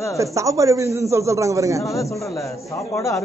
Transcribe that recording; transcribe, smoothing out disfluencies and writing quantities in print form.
Sir, சாப்பாடு எப்படி இருந்துச்சுன்னு சொல்றாங்க பாருங்க. நான் அதான் சொல்றேன்ல, சாப்பாடு.